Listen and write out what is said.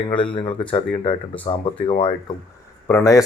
നിങ്ങൾക്ക് ചതി ഉണ്ടായിട്ടുണ്ട്. സാമ്പത്തികമായിട്ടും പ്രണയ.